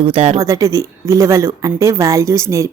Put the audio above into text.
మొదటిది విలువలు అంటే వాల్యూస్.